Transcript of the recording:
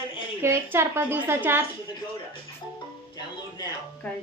किंवा एक 4-5 दिवसाच्या आत. काय?